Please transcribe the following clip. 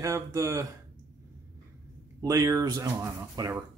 Have the layers, I don't know, whatever.